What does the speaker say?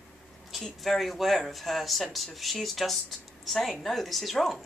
Keep very aware of her sense of she's just saying, no, this is wrong.